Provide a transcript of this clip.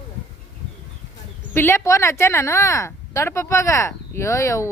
ಪಿಲ್ಲೆ phone ಹಚ್ಚೆ ನಾನು ದೊಡ್ಡ ಪಪ್ಪಾಗ. ಅಯ್ಯೋ.